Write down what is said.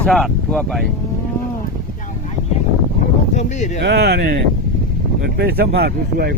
ชาติทั่วไป เออนี่ เหมือนไปสัมภาษณ์ผู้ช่วย